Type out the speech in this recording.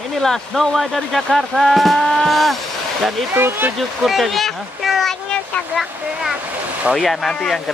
Inilah Snow White dari Jakarta. Dan itu 7 kurcaci. Snow White-nya bisa gerak-gerak. Oh iya, nanti yang